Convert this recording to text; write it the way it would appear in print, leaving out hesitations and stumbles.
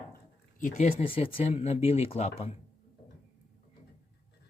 І тиснеться цим на білий клапан.